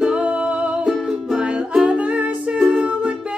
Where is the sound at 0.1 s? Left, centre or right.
Right.